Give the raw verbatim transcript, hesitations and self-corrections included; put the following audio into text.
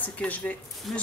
C'est que je vais mesurer.